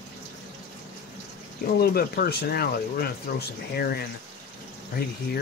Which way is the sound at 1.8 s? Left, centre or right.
Left.